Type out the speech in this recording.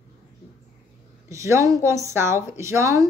João Gonçalves, João.